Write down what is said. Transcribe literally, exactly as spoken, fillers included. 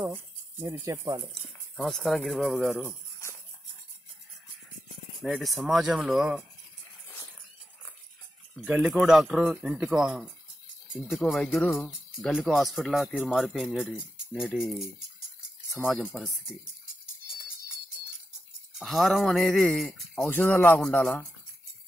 మీరు చెప్పాలి. నమస్కారం గిరిబాబు గారు. నేటి సమాజంలో గల్లికో డాక్టరు, ఇంటికో ఇంటికో వైద్యుడు, గల్లికో హాస్పిటల్ తీరు మారిపోయింది నేటి నేటి సమాజం పరిస్థితి. ఆహారం అనేది ఔషధంలాగా ఉండాలా?